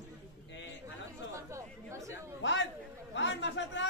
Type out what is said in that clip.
Alonso. Juan, Juan, más atrás.